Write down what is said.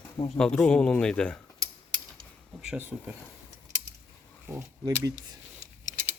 Можна А в другу воно не йде. Вообще супер. О, лебідь.